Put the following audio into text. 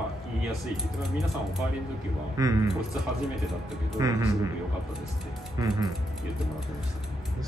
言いやすいって言って、皆さんお帰りの時は、個室初めてだったけど、すごく良かったですって言ってもらってました。